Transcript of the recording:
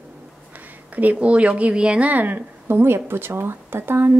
그리고 여기 위에는 너무 예쁘죠? 따단!